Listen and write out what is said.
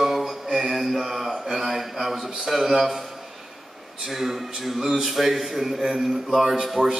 And I was upset enough to lose faith in large portions.